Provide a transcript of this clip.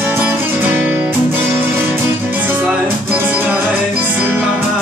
This is life,